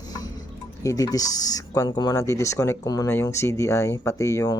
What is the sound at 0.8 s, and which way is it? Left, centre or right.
Speech, centre.